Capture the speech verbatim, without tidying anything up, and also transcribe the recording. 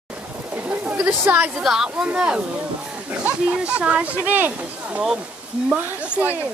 Look at the size of that one though. See the size of it? Massive.